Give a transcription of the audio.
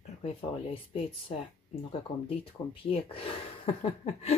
Kërkoj falje i spec se nuk e kom ditë, kom pjek.